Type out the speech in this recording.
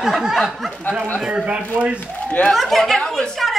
Is that when they were bad boys? Yeah. Look at him, he's got